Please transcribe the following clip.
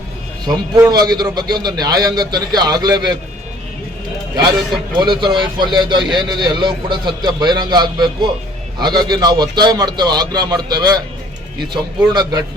ಸಂಪೂರ್ಣವಾಗಿ ಇದ್ರ ಬಗ್ಗೆ ಒಂದು ನ್ಯಾಯಾಂಗ ತನಿಖೆ ಆಗಲೇಬೇಕು. ಯಾರಿತ್ತು ಪೊಲೀಸರ ವೈಫಲ್ಯ ಇದೆ, ಏನಿದೆ, ಎಲ್ಲವೂ ಕೂಡ ಸತ್ಯ ಬಹಿರಂಗ ಆಗಬೇಕು. ಹಾಗಾಗಿ ನಾವು ಒತ್ತಾಯ ಮಾಡ್ತೇವೆ, ಆಗ್ರಹ ಮಾಡ್ತೇವೆ, ಈ ಸಂಪೂರ್ಣ ಘಟನೆ.